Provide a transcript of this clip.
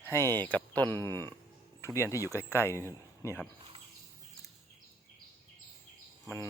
ให้กับต้น ทุเรียนที่อยู่ใกล้ๆนี่ครับ มัน